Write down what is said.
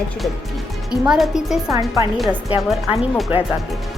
डबकी. इमारतीचे सांडपाणी रस्त्यावर आणि मोकळ्या जागेत.